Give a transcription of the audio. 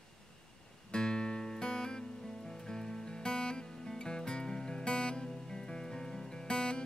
(no speech)